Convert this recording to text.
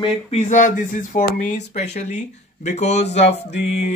Make pizza. This is for me specially because of the